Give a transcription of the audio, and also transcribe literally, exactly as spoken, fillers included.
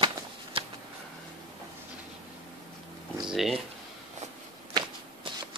Z.